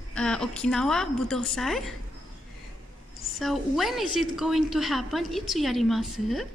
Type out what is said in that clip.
Okinawa Budosai. So when is it going to happen? いつやります？